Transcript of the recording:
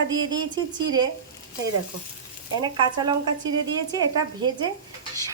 দিয়ে দিয়েছি চিড়ে, এই দেখো এখানে কাঁচা লঙ্কা চিড়ে দিয়েছি, এটা ভেজে।